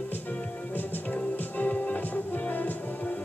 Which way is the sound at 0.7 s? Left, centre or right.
Left.